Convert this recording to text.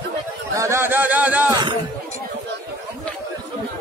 Da, da, da, da, da.